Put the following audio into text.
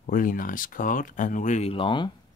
Really nice card and really long.